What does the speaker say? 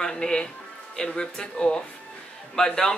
There, it ripped it off. But down